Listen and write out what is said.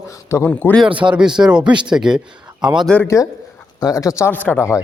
তখন কুরিয়ার সার্ভিসের অফিস থেকে আমাদেরকে একটা চার্জ কাটা হয়।